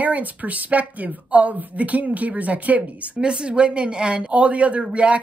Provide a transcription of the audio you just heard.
Parents' perspective of the Kingdom Keepers' activities. Mrs. Whitman and all the other